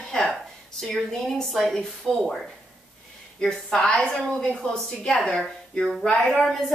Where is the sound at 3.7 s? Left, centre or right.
Centre.